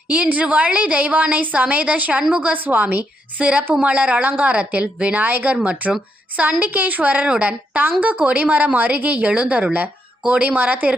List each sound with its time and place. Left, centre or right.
0.1 s a woman's voice: right
5.9 s a woman's voice: right